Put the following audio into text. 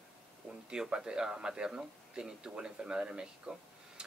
Un tío materno tuvo la enfermedad en México.